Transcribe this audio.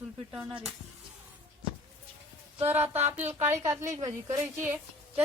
चूल पेटवणार आहे. तर आता आपल्याला काळी कारल्याची भाजी करायची आहे.